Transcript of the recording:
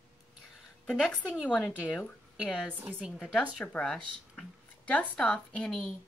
The next thing you want to do is, using the duster brush, dust off any